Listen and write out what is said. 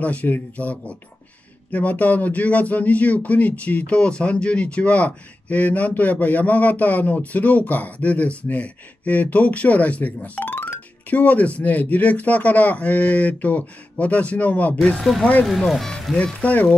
らせていただこうと。で、また10月の29日と30日は、なんとやっぱ山形の鶴岡でですね、トークショーをやらせていただきます。今日はですね、ディレクターから、私のベスト5のネクタイを